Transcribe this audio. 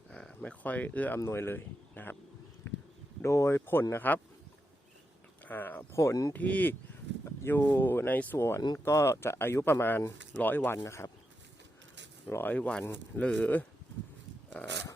ไม่ค่อยเอื้ออำนวยเลยนะครับ โดยผลนะครับ ผลที่ อยู่ในสวนก็จะอายุประมาณ100วันนะครับ100วันหรือ